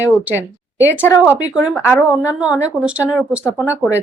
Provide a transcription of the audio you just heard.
ওঠেন। এছাড়াও অপি করিম আরও অন্যান্য অনেক অনুষ্ঠানের উপস্থাপনা করেছেন।